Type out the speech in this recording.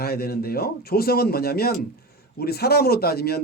알아야 되는데요. 조성은 뭐냐면 우리 사람으로 따지면